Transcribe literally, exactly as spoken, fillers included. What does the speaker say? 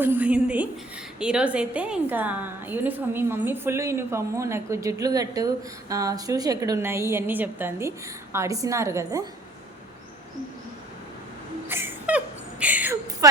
పోయింది. ఈరోజైతే ఇంకా యూనిఫామ్, మీ mummy full uniform, నాకు జుట్లు కట్టు, షూస్ ఎక్కడున్నాయి ఇవన్నీ చెప్తుంది. అడిసినారు కదా.